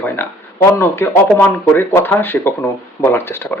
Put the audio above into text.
হয় না। অন্যকে অপমান করে কথা সে কখনো বলার চেষ্টা করে।